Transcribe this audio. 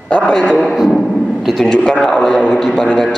Apa itu? Ditunjukkanlah oleh Yahudi Bani.